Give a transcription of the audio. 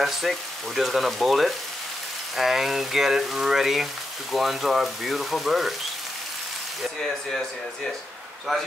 We're just gonna bowl it and get it ready to go onto our beautiful burgers. Yes, yes, yes, yes, yes. So as